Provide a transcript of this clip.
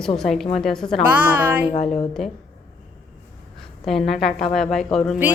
सोसायटीमध्ये असंच राऊंड मारायला निघाले होते. तर यांना tata bye bye करून मी.